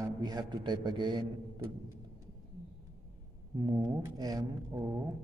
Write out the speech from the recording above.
We have to type again to move, M O.